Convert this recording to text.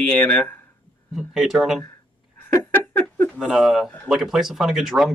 Indiana. Hey, Turnin. And then, like a place to find a good drum